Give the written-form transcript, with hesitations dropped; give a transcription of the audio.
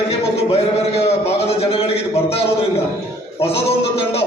ಮತ್ತು ಬೇರೆ ಬೇರೆ ಭಾಗದ ಜನಗಳಿಗೆ ಇದು ಬರ್ತಾ ಇರೋದ್ರಿಂದ ಹೊಸದೊಂದು ತಂಡ.